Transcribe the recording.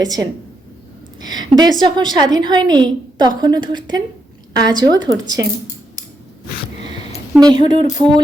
ধরেছেন। দেশ যখন স্বাধীন হয়নি তখনও ধরতেন, আজও ধরছেন। নেহরুর ভুল।